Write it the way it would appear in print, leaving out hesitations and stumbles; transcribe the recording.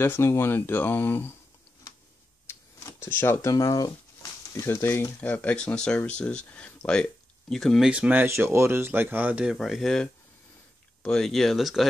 Definitely wanted to shout them out because they have excellent services. Like, you can mix match your orders like how I did right here. But yeah, let's go ahead.